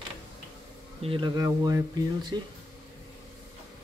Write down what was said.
ये लगा हुआ है PLC।